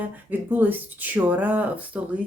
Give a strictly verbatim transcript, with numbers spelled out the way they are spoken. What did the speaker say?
Відбулось вчора в столиці.